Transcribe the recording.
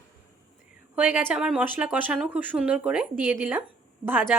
হয়ে গেছে আমার মশলা কষানো খুব সুন্দর করে। দিয়ে দিলাম ভাজা।